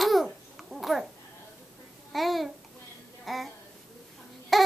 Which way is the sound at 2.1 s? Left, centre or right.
Centre.